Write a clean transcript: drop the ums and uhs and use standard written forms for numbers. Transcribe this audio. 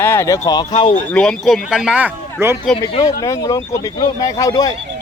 เดี๋ยวขอเข้ารวมกลุ่มกันมา รวมกลุ่มอีกรูปหนึ่งรวมกลุ่มอีกรูปแม่เข้าด้วย